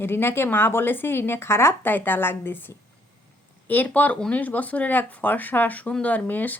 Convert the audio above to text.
রিনাকে মা বলেছি রিনা খারাপ, তাই তালাক দিছি। এরপর 19 বছরের এক ফর্সা সুন্দর মেয়ের।